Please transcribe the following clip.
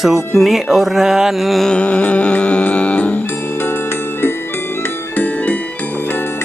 สุขนิรันดร์